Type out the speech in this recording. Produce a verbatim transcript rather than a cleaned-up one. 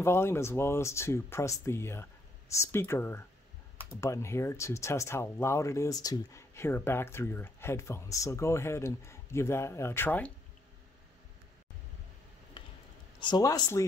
Volume, as well as to press the uh, speaker button here to test how loud it is to hear it back through your headphones. So go ahead and give that a try. So lastly,